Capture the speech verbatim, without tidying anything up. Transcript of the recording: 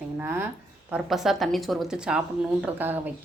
பார்த்தீங்கன்னா பர்பஸாக தண்ணி சோறு வச்சு சாப்பிடணுன்றதுக்காக வைக்க.